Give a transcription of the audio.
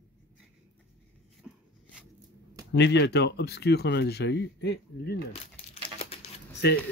Léviator obscur qu'on a déjà eu et Lune. C'est